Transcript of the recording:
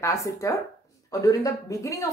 Capacitor, or during the beginning of